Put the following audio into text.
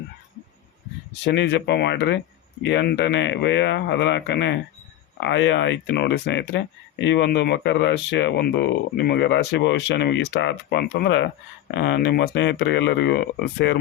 ಶನಿ ಜಪ ಮಾಡಿರಿ. 8ನೇ ವ್ಯಯ, 14ನೇ ಆಯ ಐತಿ ನೋಡಿ ಸ್ನೇಹಿತರೆ. ಈ ಒಂದು ಮಕರ ರಾಶಿಯ ಒಂದು ನಿಮಗೆ ರಾಶಿ ಭವಿಷ್ಯ ನಿಮಗೆ ಇಷ್ಟ ಆತಪ್ಪ ಅಂತಂದ್ರೆ ನಿಮ್ಮ ಸ್ನೇಹಿತರಿಗೆಲ್ಲರಿಗೂ ಶೇರ್.